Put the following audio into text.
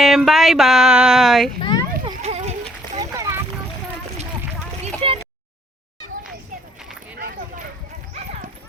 Bye bye.